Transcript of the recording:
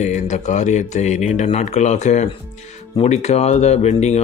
இந்த காரியத்தை நீண்ட நாட்களாக முடிக்காத பெண்டிங்.